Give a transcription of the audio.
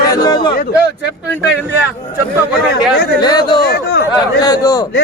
చెప్పింటే ఇండియా చెప్తా. లేదు, చెప్పలేదు.